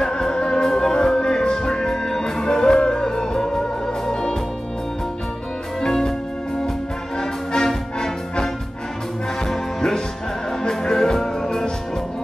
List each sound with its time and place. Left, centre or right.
0.0 s music: left
5.8 s music: centre
7.2 s music: centre